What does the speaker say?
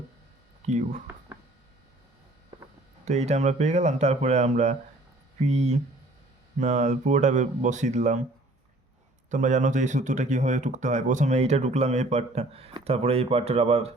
Cube. তো এইটা আমরা পেয়ে গেলাম। তারপরে আমরা পি নাল পুরোটা বসিয়ে দিলাম। তোমরা জানো তো এই সূত্রটা কীভাবে টুকতে হয়। প্রথমে এইটা টুকলাম, এই পার্টটা, তারপরে এই পার্টটার আবার।